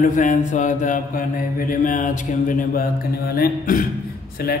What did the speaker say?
Hello friends, स्वागत है आपका नए वीडियो में। आज के हम वीडियो में बात करने वाले हैं। सेलेक्ट।